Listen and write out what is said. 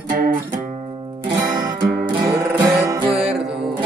Tu recuerdo.